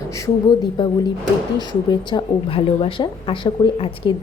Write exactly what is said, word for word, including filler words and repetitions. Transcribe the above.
শুভ দীপাবলি, প্রতি শুভেচ্ছা ও ভালোবাসা। আশা করি আজকে।